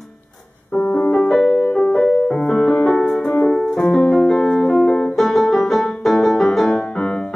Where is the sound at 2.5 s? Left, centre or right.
Centre; by 5.1 s left.